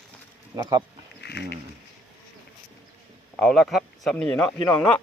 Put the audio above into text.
นะครับ เอาละครับ ส่ำนี้เนาะพี่น้องเนาะ